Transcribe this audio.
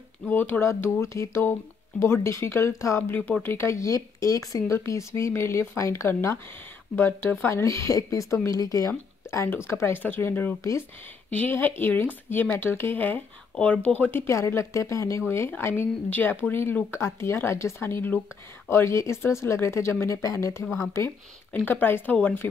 वो थोड़ा दूर थी तो बहुत डिफ़िकल्ट था ब्लू पोट्री का ये एक सिंगल पीस भी मेरे लिए फाइंड करना, बट फाइनली एक पीस तो मिल ही गया एंड उसका प्राइस था 300 रुपीज़। ये है इयरिंग्स, ये मेटल के है और बहुत ही प्यारे लगते हैं पहने हुए। I mean Jaipuri look आती है, राजस्थानी लुक, और ये इस तरह से लग रहे थे जब मैंने पहने थे वहाँ पे। इनका प्राइस था 150।